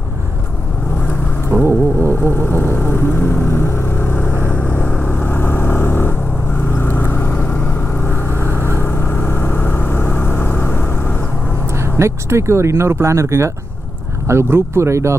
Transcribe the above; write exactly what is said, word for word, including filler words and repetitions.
ஓ ஓ ஓ ஓ ஓ next week ஒரு இன்னொரு plan இருக்குங்க. அது குரூப் ரைடாக.